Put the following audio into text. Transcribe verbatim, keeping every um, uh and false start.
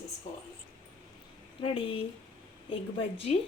చేసుకోవాలి. Ready egg bajji.